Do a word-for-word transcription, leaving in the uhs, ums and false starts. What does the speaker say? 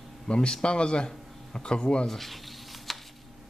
במספר הזה, הקבוע הזה.